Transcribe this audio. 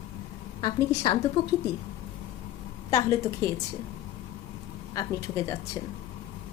আপনি কি শান্ত প্রকৃতির? তাহলে তো খেয়েছে, আপনি ঠকে যাচ্ছেন।